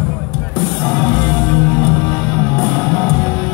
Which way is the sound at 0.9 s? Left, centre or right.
Left.